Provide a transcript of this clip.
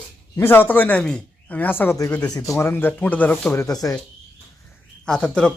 মিছা কথা কই না, আমি আমি আশা কথাই কইতেছি। তোমার ঠোঁটে রক্ত বেরোতেছে, হাতের রক্ত।